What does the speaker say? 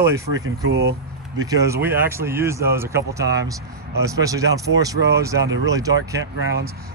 Really freaking cool, because we actually used those a couple times, especially down forest roads, down to really dark campgrounds.